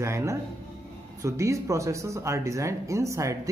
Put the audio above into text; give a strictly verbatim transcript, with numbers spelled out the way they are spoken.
Designer. So these processors are designed inside the